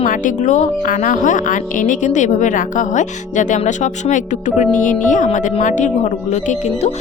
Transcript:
মাটিগুলো আনা হয়, এনে কিন্তু এভাবে রাখা হয়, যাতে আমরা সব সময় একটু একটু করে নিয়ে নিয়ে আমাদের মাটির ঘরগুলোকে কিন্তু।